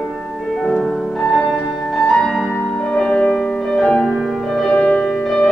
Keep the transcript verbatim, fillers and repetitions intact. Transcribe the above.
(no speech)